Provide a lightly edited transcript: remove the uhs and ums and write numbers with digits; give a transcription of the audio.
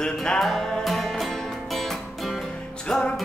Tonight. It's gonna